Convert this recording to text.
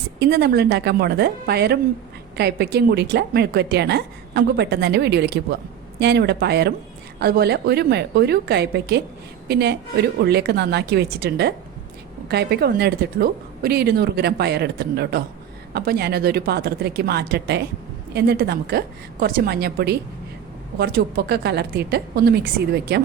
ഇന്ന് നമ്മൾ ഉണ്ടാക്കാൻ പോണത് പയറും കയ്പ്പയ്ക്കയും കൂടിയിട്ടുള്ള മെഴുക്കുവരട്ടിയാണ്. നമുക്ക് പെട്ടെന്ന് തന്നെ വീഡിയോയിലേക്ക് പോകാം. ഞാനിവിടെ പയറും അതുപോലെ ഒരു കയ്പ്പയ്ക്കയും പിന്നെ ഒരു ഉള്ളിയൊക്കെ നന്നാക്കി വെച്ചിട്ടുണ്ട്. കയ്പ്പയ്ക്ക ഒന്നേ എടുത്തിട്ടുള്ളൂ, ഒരു 200 ഗ്രാം പയറെടുത്തിട്ടുണ്ട് കേട്ടോ. അപ്പോൾ ഞാനതൊരു പാത്രത്തിലേക്ക് മാറ്റട്ടെ. എന്നിട്ട് നമുക്ക് കുറച്ച് മഞ്ഞൾപ്പൊടി കുറച്ച് ഉപ്പൊക്കെ കലർത്തിയിട്ട് ഒന്ന് മിക്സ് ചെയ്ത് വെക്കാം.